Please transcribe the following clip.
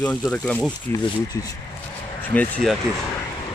Wziąć do reklamówki i wyrzucić śmieci jakieś.